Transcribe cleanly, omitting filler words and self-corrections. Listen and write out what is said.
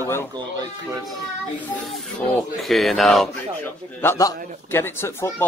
Will. Fucking hell. That, get it to football.